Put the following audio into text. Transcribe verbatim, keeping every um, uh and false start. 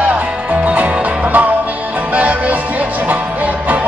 Come on into Mary's Kitchen if you